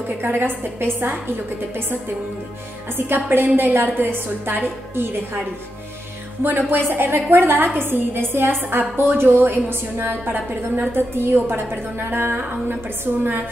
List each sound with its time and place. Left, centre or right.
0.2 s a woman's voice: right
3.4 s a woman's voice: right
6.4 s a woman's voice: right